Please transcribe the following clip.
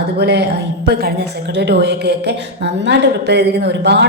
അതുപോലെ ഇപ്പോൾ കഴിഞ്ഞ സെക്രട്ടേറിയറ്റ് OAക്കൊക്കെ നന്നായിട്ട് പ്രിപ്പയർ ചെയ്തിരിക്കുന്ന ഒരുപാട്.